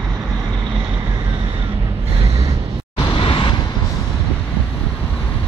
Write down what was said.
(no speech)